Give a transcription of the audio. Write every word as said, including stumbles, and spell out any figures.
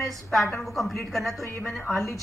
इस पैटर्न को कंप्लीट करना है। तो ये मैंने अर्ली।